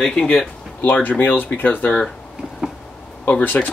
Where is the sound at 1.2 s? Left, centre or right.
Left.